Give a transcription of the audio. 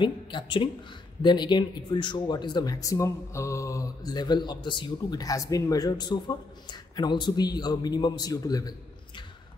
Capturing. Then again it will show what is the maximum level of the CO2 it has been measured so far, and also the minimum CO2 level.